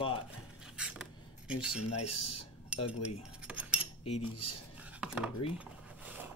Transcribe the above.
Bought. Here's some nice, ugly 80s jewelry.